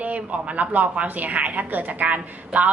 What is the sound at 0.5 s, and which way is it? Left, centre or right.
A woman's voice, right.